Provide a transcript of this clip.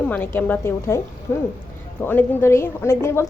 মানে ক্যামেরাতে উঠাই। তো অনেকদিন ধরেই, অনেকদিন বলতে।